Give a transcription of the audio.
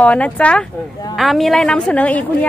นะจ๊ะ มีอะไรนำเสนออีกคุณย